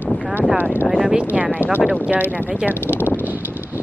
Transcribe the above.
Đó, trời ơi, nó biết nhà này có cái đồ chơi nè, thấy chưa?